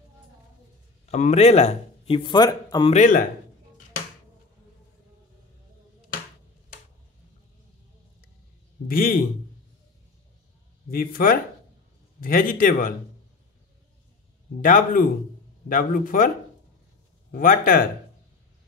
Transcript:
Umbrella, U for umbrella. V, V for vegetable. W, W for water.